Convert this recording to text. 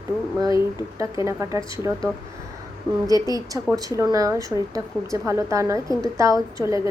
ওই টুকটাক কেনাকাটার ছিল, তো যেতে ইচ্ছা করছিল না, শরীরটা খুব যে ভালো তা নয়, কিন্তু তাও চলে গেলাম।